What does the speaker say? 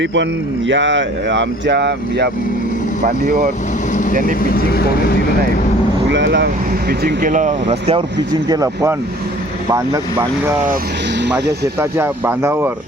तरी पण या आमच्या या बांधीवर त्यांनी पिचिंग करून दिलं नाही. पुलाला पिचिंग केलं, रस्त्यावर पिचिंग केलं, पण माझ्या शेताच्या बांधावर.